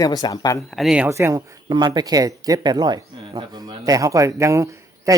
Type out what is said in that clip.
ยงไป 3,000 อันนี้เฮาเสี้ยงน้ำมันไปแค่ 700-800 เนาะ ครับ ประมาณนั้น แต่เฮาก็ยังใจ๊